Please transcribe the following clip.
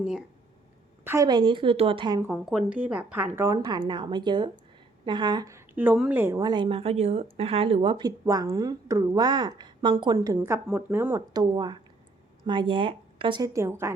เนี่ย ไพ่ใบนี้คือตัวแทนของคนที่แบบผ่านร้อนผ่านหนาวมาเยอะ นะคะ ล้มเหลวอะไรมาก็เยอะนะคะ หรือว่าผิดหวังหรือว่าบางคนถึงกับหมดเนื้อหมดตัว มาแยะก็เช่นเดียวกัน